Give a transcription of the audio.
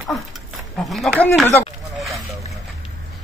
Ah, kam ni da.